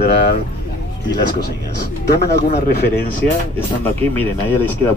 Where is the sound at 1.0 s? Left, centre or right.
Left.